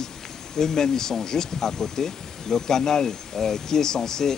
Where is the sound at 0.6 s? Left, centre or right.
Centre.